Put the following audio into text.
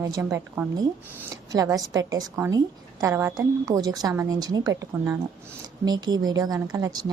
నైవేద్యం పెట్టుకోండి. ఫ్లవర్స్ పెట్టేసుకొని తర్వాత పూజకు సంబంధించినవి పెట్టుకున్నాను. మీకు ఈ వీడియో కనుక నచ్చిన.